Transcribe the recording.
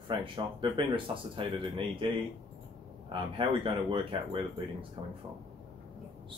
Frank shock. They've been resuscitated in ED. How are we going to work out where the bleeding is coming from?